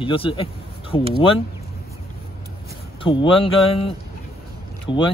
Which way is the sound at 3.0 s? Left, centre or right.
Centre.